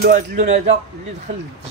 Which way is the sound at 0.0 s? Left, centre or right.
Right.